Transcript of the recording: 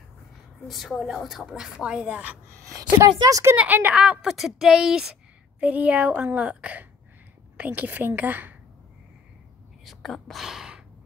And just got a little top left eye there. So guys, that's going to end it out for today's video. And look, pinky finger. It's got.